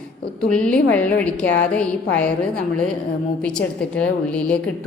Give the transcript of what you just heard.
തുള്ളി വെള്ളം ഒഴിക്കാതെ ഈ പയർ നമ്മൾ മൂപ്പിച്ചെടുത്തിട്ടുള്ള ഉള്ളിയിലേക്ക് ഇട്ട്.